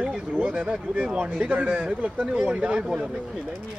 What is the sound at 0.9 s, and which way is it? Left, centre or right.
Speech, right.